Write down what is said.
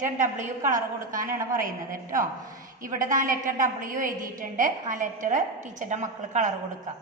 W colour കൊടുക്കാനാണ് പറയുന്നത് കേട്ടോ. ഇവിടെ ആ ലെറ്റർ ഡബ്ല്യു എഴുതിയിട്ടുണ്ട്. ആ ലെറ്റർ ടീച്ചറുടെ മക്കൾ കളർ കൊടുക്കുക.